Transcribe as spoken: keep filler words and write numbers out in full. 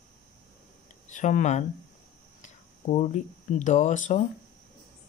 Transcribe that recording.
ସମାନ କୋଡ଼ିଏ ଦଶ।